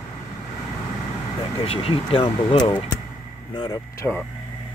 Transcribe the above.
That gives you heat down below, not up top.